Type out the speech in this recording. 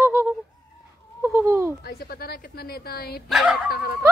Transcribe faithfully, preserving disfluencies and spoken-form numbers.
ऐसे पता रहा कितना नेता है।